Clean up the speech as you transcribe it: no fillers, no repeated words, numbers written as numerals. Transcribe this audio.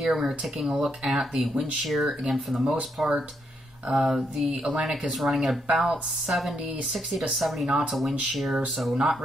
Here we are taking a look at the windshear. Again, for the most part, the Atlantic is running at about 60 to 70 knots of windshear, so not